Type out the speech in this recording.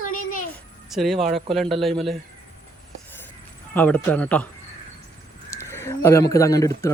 ചെറിയ വാഴക്കൊല ഉണ്ടല്ലോ ഇമല്, അവിടുത്താണ് കേട്ടോ. അത് നമുക്കിത് അങ്ങോട്ട് എടുത്ത്.